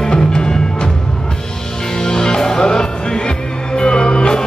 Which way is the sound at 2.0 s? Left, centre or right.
Centre.